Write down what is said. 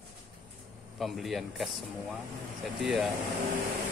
Pembelian cash semua. Jadi ya.